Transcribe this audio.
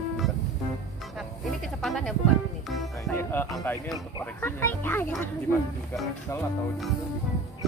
Nah, ini kecepatan ya, bukan ini. Nah, ini angka ini untuk koreksinya, nanti dimasukin ke Excel atau di itu.